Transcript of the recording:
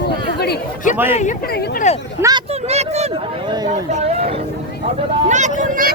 उघडी इकडे इकडे इकडे, नाचून नाचून नाचून.